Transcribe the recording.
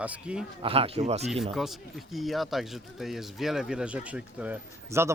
Aha, kiełbaski, no. Piwko z kija, także tutaj jest wiele, wiele rzeczy, które zadowalają.